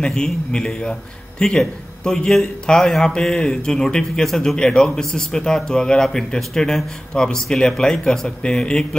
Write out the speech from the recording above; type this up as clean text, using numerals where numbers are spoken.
नहीं मिलेगा। ठीक है, तो ये था यहाँ पे जो नोटिफिकेशन जो कि ad hoc basis पे था। तो अगर आप इंटरेस्टेड हैं तो आप इसके लिए अप्लाई कर सकते हैं। 1+